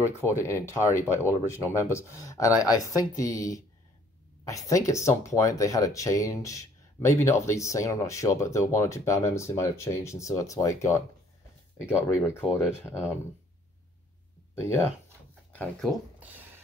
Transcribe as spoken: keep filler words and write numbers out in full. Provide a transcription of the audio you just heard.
Recorded in entirety by all original members. And I, I think the, I think at some point they had a change, maybe not of lead singer, I'm not sure, but there were one or two band members who might have changed, and so that's why it got, it got re-recorded. Um, but yeah, kind of cool.